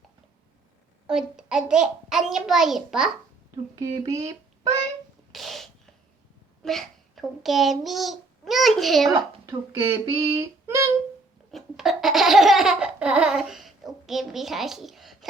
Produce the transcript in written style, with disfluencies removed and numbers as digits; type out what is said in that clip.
어디 안 예뻐 예뻐? 도깨비 뿔. 도깨비 눈. 어머, 도깨비 눈. 도깨비 다시.